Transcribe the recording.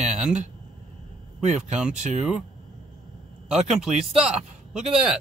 And we have come to a complete stop. Look at that.